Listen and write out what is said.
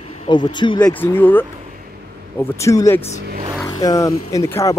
Over two legs in Europe, over two legs in the Carabao.